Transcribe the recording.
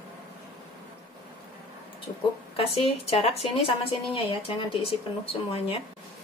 Cukup kasih jarak sini sama sininya ya, jangan diisi penuh semuanya.